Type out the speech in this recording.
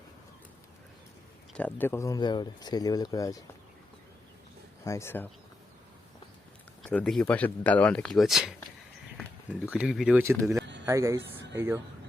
চারদিকে কত সুন্দর করে সেই লেভেলে করে আছে। হাই সাহ, তো দেখি পাশে দারোয়ানটা কী করছে, লুকিয়ে লুকিয়ে ভিডিও করছে তো। হাই গাইস, এই যে।